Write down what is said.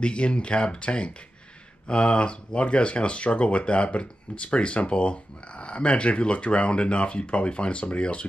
The InCab tank. A lot of guys kind of struggle with that, but it's pretty simple. I imagine if you looked around enough, you'd probably find somebody else who